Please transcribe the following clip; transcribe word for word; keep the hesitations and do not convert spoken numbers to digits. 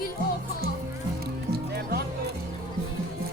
กิโลคอ แดดร้อนเกิน